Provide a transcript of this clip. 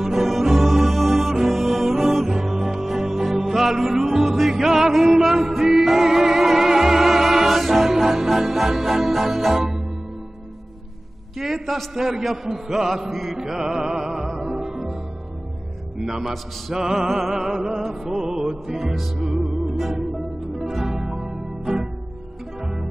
Τα λουλούδια να ανθίσουν και τα αστέρια που χάθηκαν να μας ξαναφωτίσουν.